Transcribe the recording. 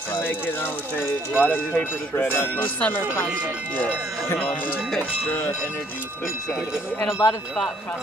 Make it, I would say, A lot of paper shredding. Your summer project. Yeah. A lot of extra energy. And a lot of thought process.